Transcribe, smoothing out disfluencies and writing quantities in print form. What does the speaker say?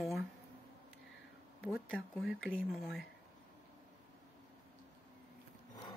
Вот такое клеймо.